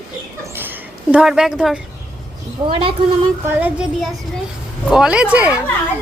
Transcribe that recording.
ধর ব্যাগ ধর। বর এখন আমার কলেজে দিয়ে আসবে। কলেজে?